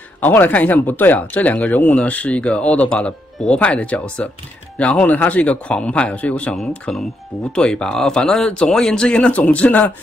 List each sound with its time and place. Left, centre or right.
0.2 s a man's voice: centre